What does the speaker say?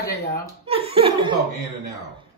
Y'all. Talk in and out.